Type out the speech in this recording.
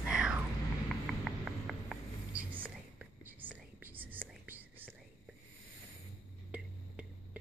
Now. She's asleep, she's asleep, she's asleep, she's asleep.